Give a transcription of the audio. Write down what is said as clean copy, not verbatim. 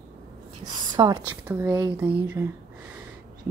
Que sorte que tu veio daí, já.